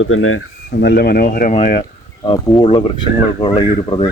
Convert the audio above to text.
തന്നെ നല്ല മനോഹരമായ പൂവുള്ള വൃക്ഷങ്ങളൊക്കെ ഉള്ള ഈ ഒരു പ്രദേശം.